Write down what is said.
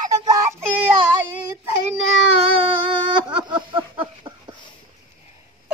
गाथी आई थै ना।